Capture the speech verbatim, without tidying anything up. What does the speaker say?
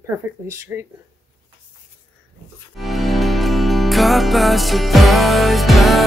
Perfectly straight. Caught by surprise.